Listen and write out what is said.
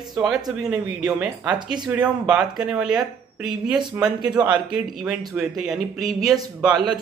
स्वागत सभी नई वीडियो में। आज की इस वीडियो में हम बात करने वाले यार प्रीवियस मंथ के जो आर्केड इवेंट्स हुए थे, यानी प्रीवियस वाला।